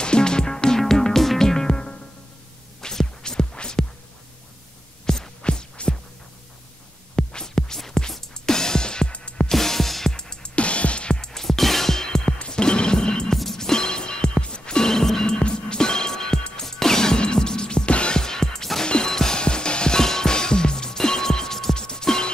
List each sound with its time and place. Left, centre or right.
0.0 s music: left
1.7 s music: left
5.0 s music: centre
5.4 s music: left
7.2 s music: centre
9.5 s music: centre
10.1 s music: centre
10.5 s music: left
11.1 s music: centre
15.3 s music: left
18.2 s music: centre
18.9 s music: left